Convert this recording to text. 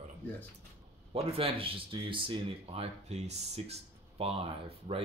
Yes. What advantages do you see in the IP65 rating?